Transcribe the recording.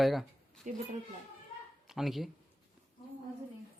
आहे का? ते बटरफ्लाय. आणखी? अजून एक.